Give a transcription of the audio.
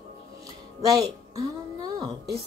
Like, I don't know. It's